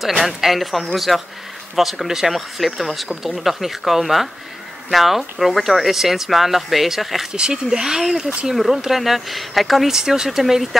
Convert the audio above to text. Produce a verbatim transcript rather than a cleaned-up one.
En aan het einde van woensdag was ik hem dus helemaal geflipt en was ik op donderdag niet gekomen. Nou, Roberto is sinds maandag bezig. Echt, je ziet hem de hele tijd, zie je hem rondrennen. Hij kan niet stilzitten mediteren.